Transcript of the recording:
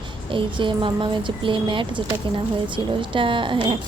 এই যে মাম্মামের যে প্লে ম্যাট যেটা কেনা হয়েছিল, সেটা।